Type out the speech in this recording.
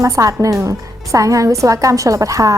รมศาสตร์ 1 สายงานวิศวกรรมชลประทา